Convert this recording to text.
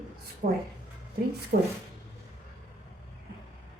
Square, 3 square.